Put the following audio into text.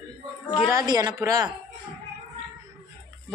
गिरा दिया ना पूरा।